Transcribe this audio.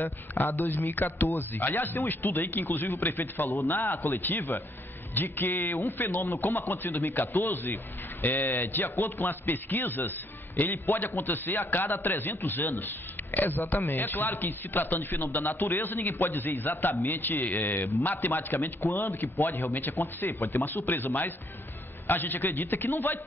A 2014. Aliás, tem um estudo aí que inclusive o prefeito falou na coletiva, de que um fenômeno como aconteceu em 2014, de acordo com as pesquisas, ele pode acontecer a cada 300 anos. Exatamente. É claro que se tratando de fenômeno da natureza, ninguém pode dizer exatamente, matematicamente, quando que pode realmente acontecer. Pode ter uma surpresa, mas a gente acredita que não vai.